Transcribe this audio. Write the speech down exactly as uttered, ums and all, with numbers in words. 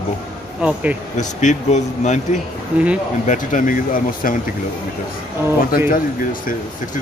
Okay. The speed goes ninety Mm-hmm. and battery timing is almost seventy kilometers. One time Okay. charge, you get say sixty.